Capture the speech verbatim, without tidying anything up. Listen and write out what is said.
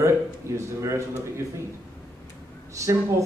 Use the mirror to look at your feet. Simple.